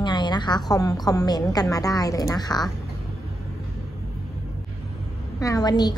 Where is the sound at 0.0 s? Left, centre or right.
Centre.